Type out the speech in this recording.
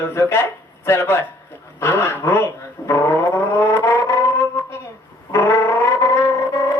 काय? चल बस.